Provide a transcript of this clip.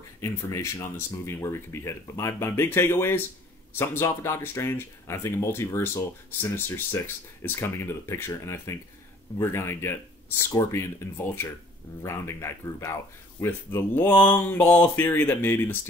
information on this movie and where we could be headed. But my big takeaways, something's off with Doctor Strange. I think a multiversal Sinister Six is coming into the picture, and I think we're going to get Scorpion and Vulture rounding that group out with the long ball theory that maybe